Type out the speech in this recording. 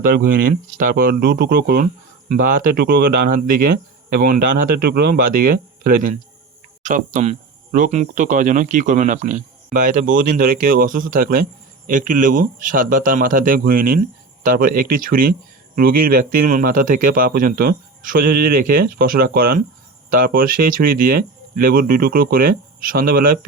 বার ঘুরিয়ে নিন। তারপর দু টুকরো করুন, বাঁ হাতের টুকরোকে ডান হাত দিকে এবং ডান হাতের টুকরো বাঁ দিকে ফেলে দিন। সপ্তম, রোগমুক্ত করার জন্য কী করবেন আপনি? বাড়িতে বহুদিন ধরে কেউ অসুস্থ থাকলে একটি লেবু সাতবার তার মাথা দিয়ে ঘুরিয়ে নিন। তারপর একটি ছুরি রোগীর ব্যক্তির মাথা থেকে পা পর্যন্ত সোজাসুজি রেখে স্পর্শ করান। তারপর সেই ছুরি দিয়ে লেবুর দুই টুকরো করে সন্ধ্যাবেলায়।